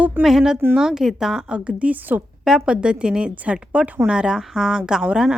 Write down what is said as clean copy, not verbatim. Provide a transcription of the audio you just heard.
खूप मेहनत न घेता अगदी सोप्या पद्धतीने झटपट होणारा हा गावरान.